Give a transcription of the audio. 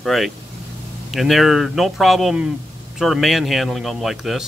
Right. And they're no problem sort of manhandling them like this.